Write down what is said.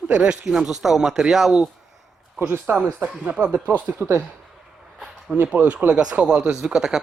Tutaj resztki nam zostało materiału. Korzystamy z takich naprawdę prostych tutaj, no nie, już kolega schował, ale to jest zwykła taka